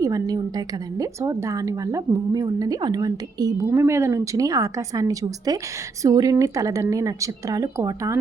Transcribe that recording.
ఇవన్నీ ఉంటాయి కదండి. సో దానివల్ల భూమి ఉన్నది అనువంతే. ఈ భూమి మీద నుంచి ఆకాశాన్ని చూస్తే సూర్యుడిని తలదన్నే నక్షత్రాలు కోటాను.